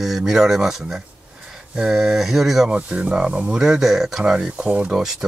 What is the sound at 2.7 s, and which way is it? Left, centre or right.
Speech, centre.